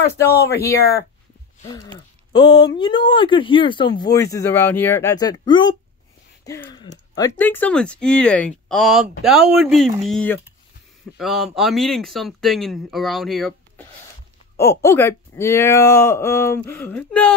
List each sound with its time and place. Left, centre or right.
0.0 s speech: left
2.3 s speech: centre